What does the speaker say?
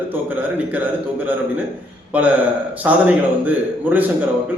தோக்குறாரு, நிக்கிறாரு, தோக்குறாரு அப்படின்னு பல சாதனைகளை வந்து முரளிசங்கர் அவர்கள்